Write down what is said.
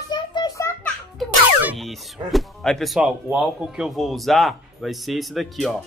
Isso. Aí, pessoal, o álcool que eu vou usar vai ser esse daqui, ó.